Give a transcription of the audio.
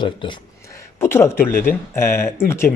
Traktör. Bu traktörlerin ülkemizde